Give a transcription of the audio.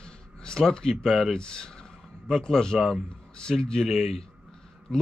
Сладкий перець, баклажан, сельдерей.